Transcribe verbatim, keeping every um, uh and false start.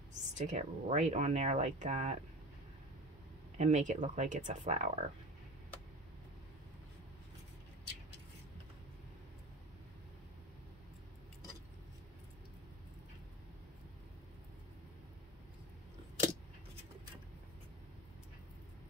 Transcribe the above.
Stick it right on there like that and make it look like it's a flower.